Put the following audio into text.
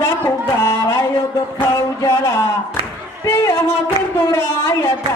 Ku gaalayo dadka u jara biyaha durduraaya.